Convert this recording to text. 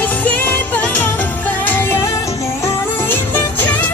Fire 내 안에 있는.